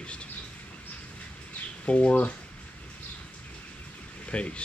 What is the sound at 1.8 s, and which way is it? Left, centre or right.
Speech, left.